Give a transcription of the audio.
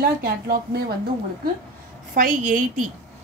எல்லா கேட்லாக்குமே வந்து உங்களுக்கு 580.